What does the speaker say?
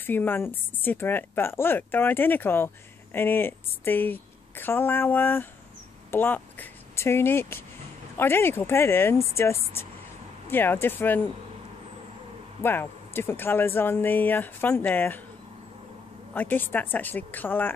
Few months separate, but look, they're identical. And it's the Kalawa block tunic. Identical patterns, just, yeah, different, wow, different colours on the front there. I guess that's actually colour.